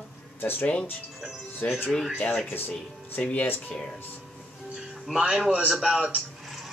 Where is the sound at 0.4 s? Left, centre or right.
Left.